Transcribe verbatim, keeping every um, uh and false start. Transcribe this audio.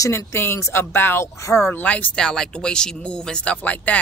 Things about her lifestyle, like the way she move and stuff like that.